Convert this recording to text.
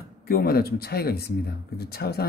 학교마다 좀 차이가 있습니다. 그래도 차산.